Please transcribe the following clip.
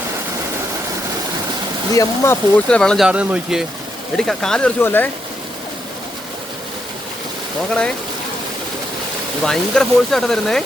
ഇത് എമ്മ ഫോഴ്സിലെ വെള്ളം ചാടുന്നത് നോക്കിയേ. എടി കാല് തെറിച്ചു പോലെ നോക്കണേ, ഇത് ഭയങ്കര ഫോഴ്സായിട്ട് വരുന്നേ.